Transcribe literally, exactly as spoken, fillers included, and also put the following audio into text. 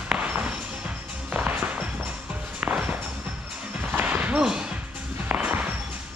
Oh.